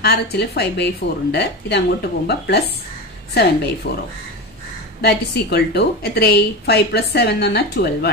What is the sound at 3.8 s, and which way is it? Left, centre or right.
Speech, left.